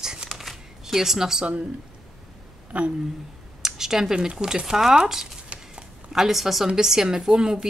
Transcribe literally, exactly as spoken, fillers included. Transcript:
Hier ist noch so ein ähm, Stempel mit gute Fahrt. Alles, was so ein bisschen mit Wohnmobil